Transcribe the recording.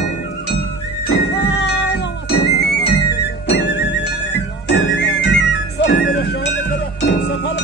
سخ پریشان نہٕ کَرِ، سفل۔